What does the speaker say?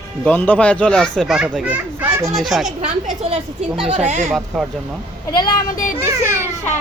গন্ধ পায়ে চলে আসছে বাসা থেকে কুমড়ি শাক, ঘ্রাণ পেয়ে চলে আসছে, চিন্তা কুমড়ি শাক দিয়ে ভাত খাওয়ার জন্য। এটা হলো আমাদের দেশের শাক।